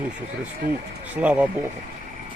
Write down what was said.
Ісусу Христу, слава Богу!